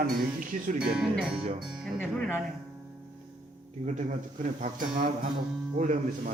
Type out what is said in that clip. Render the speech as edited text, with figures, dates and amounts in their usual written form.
연기 기술이겠네요, 그죠? 근데 소리 나네. 빙글빙글 그래 박자 하나 하나 올려가면서.